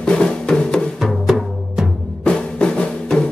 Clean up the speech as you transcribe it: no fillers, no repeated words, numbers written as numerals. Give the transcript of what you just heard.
(no speech)